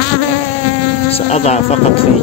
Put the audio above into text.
سأضع فقط في.